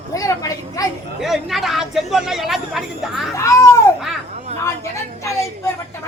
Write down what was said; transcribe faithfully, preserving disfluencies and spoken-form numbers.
பெயரை படைக்கிறேன். ஏய், என்னடா செங்கோல்னா எல்லாத்தையும் படிக்கிறதா? நான் எதற்காக இப்பேற்பட்ட?